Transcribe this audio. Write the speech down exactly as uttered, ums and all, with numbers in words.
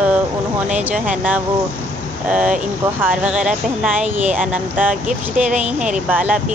उन्होंने जो है ना वो इनको हार वगैरह पहनाए। ये अनमता गिफ्ट दे रही हैं, रिबाला भी।